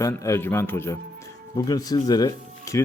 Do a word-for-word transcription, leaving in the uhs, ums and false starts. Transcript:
Ben Ercüment Hoca. Bugün sizlere kilit